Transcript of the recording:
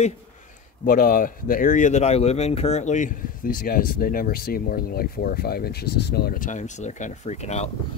But the area that I live in currently, these guys, they never see more than like 4 or 5 inches of snow at a time, so they're kind of freaking out.